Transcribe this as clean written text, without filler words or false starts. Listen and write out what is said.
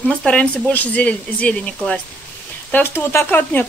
Мы стараемся больше зелени класть. Так что вот такая вот у меня